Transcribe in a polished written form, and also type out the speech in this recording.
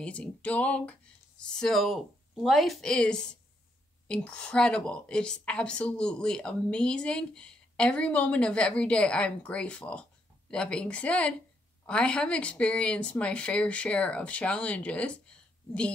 Amazing dog. So life is incredible. It's absolutely amazing. Every moment of every day, I'm grateful. That being said, I have experienced my fair share of challenges. The